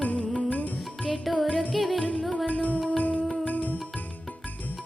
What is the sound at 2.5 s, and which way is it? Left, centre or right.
Music, left.